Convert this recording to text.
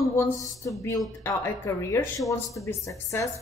Wants to build a career. She wants to be successful.